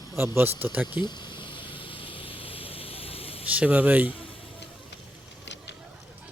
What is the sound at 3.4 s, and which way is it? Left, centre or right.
Speech, right.